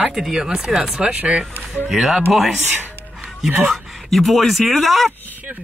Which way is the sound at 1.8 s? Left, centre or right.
Centre.